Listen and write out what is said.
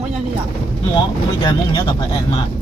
Mua bây giờ muốn nhớ tập phải em mà.